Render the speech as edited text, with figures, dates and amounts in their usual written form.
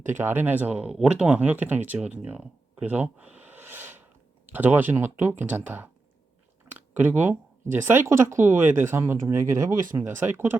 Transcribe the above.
되게 아레나에서 오랫동안 강력했던 개체거든요. 그래서 가져가시는 것도 괜찮다. 그리고 이제 사이코자쿠에 대해서 한번 좀 얘기를 해보겠습니다. 사이코자쿠.